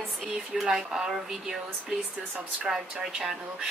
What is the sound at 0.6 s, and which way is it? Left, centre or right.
Speech, centre.